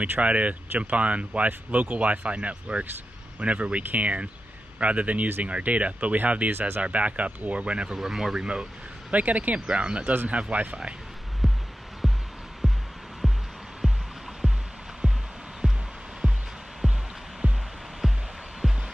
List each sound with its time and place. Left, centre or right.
0.2 s speech: right
7.9 s speech: centre
9.1 s speech: right
9.7 s speech: right
11.4 s music: centre
14.4 s music: centre
16.2 s music: centre
17.4 s music: right
18.0 s music: centre